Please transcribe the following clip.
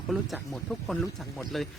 ก็รู้จักหมดทุกคนรู้จักหมดเลย